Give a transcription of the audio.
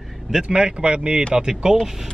Dit merk waarmee dat ik kolf.